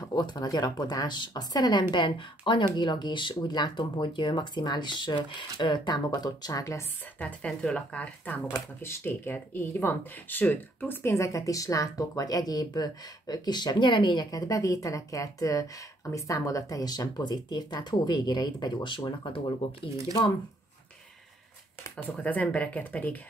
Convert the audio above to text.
Ott van a gyarapodás a szerelemben, anyagilag is úgy látom, hogy maximális támogatottság lesz, tehát fentről akár támogatnak is téged. Így van. Sőt, plusz pénzeket is látok, vagy egyéb kisebb nyereményeket, bevételeket, ami számodra teljesen pozitív, tehát hó végére itt begyorsulnak a dolgok, így van. Azokat az embereket pedig